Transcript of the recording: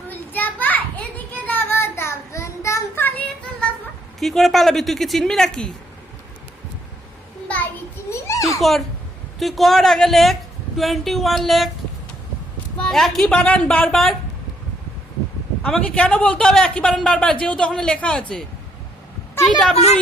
যাবা, এদিকে যাবা, দাম দাম পালিয়ে চলে যাবো। কি করে পালাবি? তুই কি চিনবি নাকি? বাড়ি চিনি না। তুই কর, তুই কর, আগে লেখ, 21 লেখ। একই বানান বারবার আমাকে কেন বলতে হবে? একই বানান বারবার, যেহেতু ওখানে লেখা আছে TW।